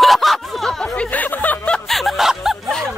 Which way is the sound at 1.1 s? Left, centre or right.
Left.